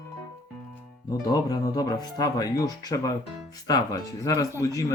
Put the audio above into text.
No dobra, no dobra, wstawaj, już trzeba wstawać. Zaraz budzimy.